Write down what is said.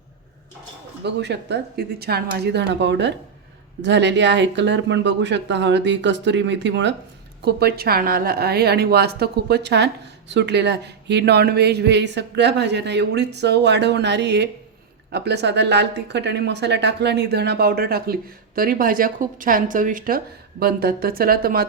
बघू शकता किती छान माझी धणा पावडर झालेली आहे. कलर पण बघू शकता, हळदी कस्तुरी मेथीमुळं खूपच छान आला आहे आणि वास तर खूपच छान सुटलेला आहे. ही non veg veg सगळ्या भाज्यांना एवढी चव वाढवणारी आहे. आपला साधा लाल तिखट आणि मसाला टाकला आणि धणा पावडर टाकली तरी भाज्या खूप छान चविष्ट बनतात. तर चला तर मग.